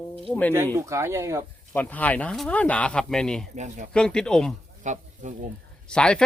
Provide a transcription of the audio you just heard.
แม่นี่ แจ้งลูกขาใหญ่ครับ วันท้ายหนาหนาครับแม่นี่ แม่นครับ เครื่องติดอม ครับเครื่องอม สายแฟ